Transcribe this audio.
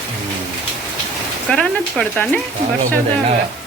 કરા નથી પડતા ને વરસાદ આવે.